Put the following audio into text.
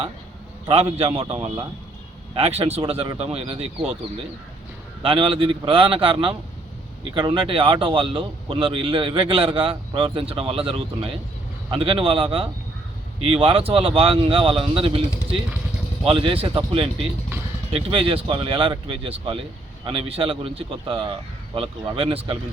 Traffic jam అవటం వల్ల accidents కూడా జరగటం అనేది ఎక్కువ అవుతుంది. దానివల్ల దీనికి ప్రధాన కారణం ఇక్కడ ఉన్నటి ఆటో వాళ్ళు కొందరు ఇర్రెగ్యులర్గా ప్రవర్తించడం వల్ల జరుగుతున్నాయి. అందుకని వాళ్ళగా ఈ వారోత్సవాల్లో భాగంగా వాళ్ళందరినీ పిలిచి వాళ్ళు చేసే తప్పులేంటి, రెక్టిఫై చేసుకోవాలి, ఎలా రెక్టిఫై చేసుకోవాలి అనే విషయాల గురించి కొంత వాళ్ళకు అవేర్నెస్ కల్పించారు.